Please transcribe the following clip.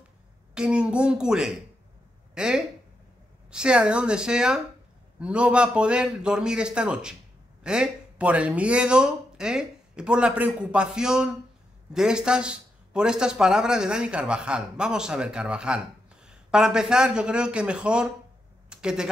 Que ningún culé, ¿eh?, sea de donde sea, no va a poder dormir esta noche, ¿eh?, por el miedo, ¿eh?, y por la preocupación por estas palabras de Dani Carvajal. Vamos a ver, Carvajal. Para empezar, yo creo que mejor que te